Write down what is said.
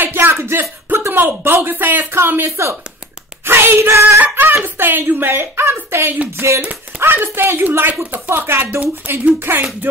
Y'all could just put them old bogus ass comments up. Hater, I understand you mad. I understand you jealous. I understand you like what the fuck I do and you can't do.